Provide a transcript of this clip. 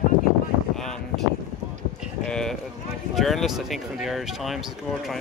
And a journalist, I think, from the Irish Times, is going to try.